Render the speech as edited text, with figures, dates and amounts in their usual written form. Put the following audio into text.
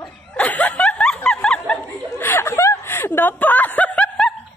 Dopo.